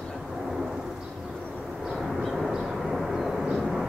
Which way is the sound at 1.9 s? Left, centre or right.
Centre.